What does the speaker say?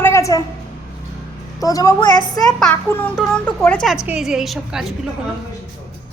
চলে গেছে। তোজবাবু এসছে, পাকু নুনটু নুনটু করেছে আজকে। এই যে এইসব কাজগুলো হলো।